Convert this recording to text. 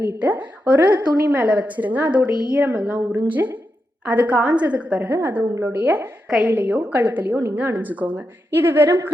பண்ணிட்டு ஒரு துணி மேலே வச்சுருங்க. அதோட ஈரமெல்லாம் உறிஞ்சு அது காஞ்சதுக்கு பிறகு அது உங்களுடைய கையிலையோ கழுத்துலையோ நீங்கள் அணிஞ்சுக்கோங்க. இது வெறும்.